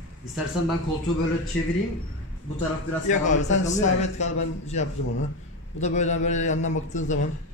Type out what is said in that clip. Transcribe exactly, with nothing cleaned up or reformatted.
İstersen ben koltuğu böyle çevireyim. Bu taraf biraz karanlıkta Yok abi, sen kalıyor ya. Sabit kal, ben şey yaptım onu. Bu da böyle böyle yandan baktığın zaman.